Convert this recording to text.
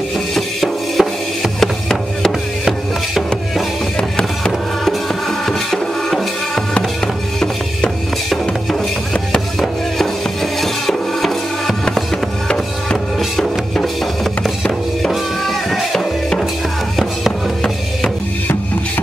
(no speech)